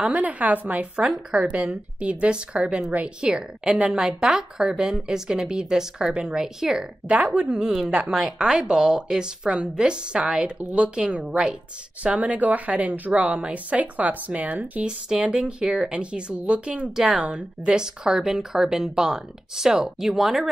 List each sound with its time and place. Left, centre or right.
0.1 s a woman's voice: right
0.9 s speech: centre
1.6 s a woman's voice: right
11.2 s a woman's voice: centre
12.0 s a woman's voice: right
15.2 s a woman's voice: right
16.9 s speech: centre
17.2 s speech: right; by 20.4 s centre